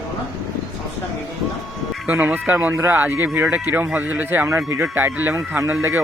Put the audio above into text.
তো নমস্কার বন্ধুরা, আজকে ভিডিওটা কীরকম হতে চলেছে আপনার ভিডিওর টাইটেল এবং থাম্বনেল দেখে।